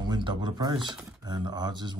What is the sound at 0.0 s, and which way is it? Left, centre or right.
Speech, centre.